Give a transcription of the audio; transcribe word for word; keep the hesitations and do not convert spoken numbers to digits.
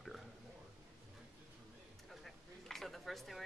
Okay, so the first thing we're